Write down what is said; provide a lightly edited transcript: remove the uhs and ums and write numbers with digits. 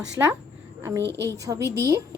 মশলা আমি এই সবই দিয়ে।